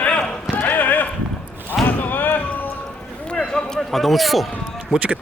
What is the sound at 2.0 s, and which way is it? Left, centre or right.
Slam, left.